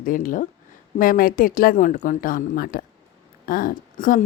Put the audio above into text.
దీనిలో మేమైతే ఇట్లాగే వండుకుంటాం అన్నమాట.